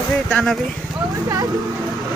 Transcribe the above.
Jahnavi.